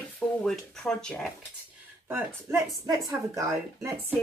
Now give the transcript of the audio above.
Forward project, but let's have a go. Let's see.